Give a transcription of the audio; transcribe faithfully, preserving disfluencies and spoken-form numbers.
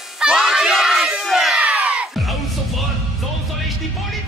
Raum sofort, sonst soll ich die Polizei.